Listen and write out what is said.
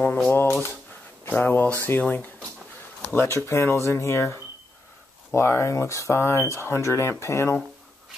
On the walls, drywall ceiling, electric panels in here. Wiring looks fine. It's a 100 amp panel.